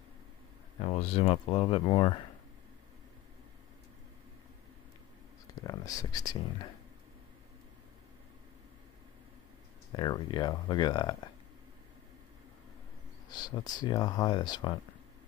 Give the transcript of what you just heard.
And we'll zoom up a little bit more. Let's go down to 16. There we go. Look at that. So let's see how high this went.